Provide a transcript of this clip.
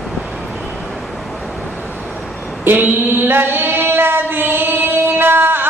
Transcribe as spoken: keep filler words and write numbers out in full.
إلا الذين.